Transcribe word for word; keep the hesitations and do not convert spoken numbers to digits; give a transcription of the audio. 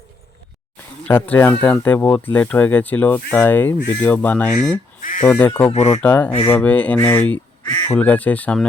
রাত্রে আনতে আনতে বহুত লেট হয়ে গেছিলো, তাই ভিডিও বানাইনি। তো দেখো, পুরোটা এভাবে এনে ওই ফুল গাছের সামনে।